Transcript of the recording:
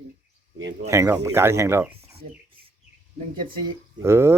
แม่น แห้งแล้ว ปากกาแห้งแล้ว 174 เอ